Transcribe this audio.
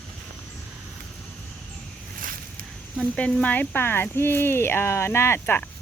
มันเป็นไม้ป่าที่น่าจะ